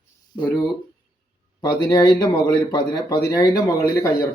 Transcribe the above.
ഒരു 17-ന്റെ മുകളിൽ, 17-ന്റെ മുകളിൽ കയ്യിറക്കം.